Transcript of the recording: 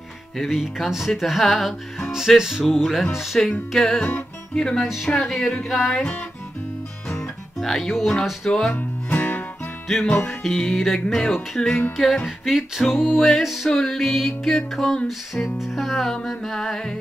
Vi kan sitte her, se solen synke. Gir du meg sherry, er du grei? Nei, Jonas da. Du må gi deg med å klynke. Vi to er så like, kom sitt her med meg.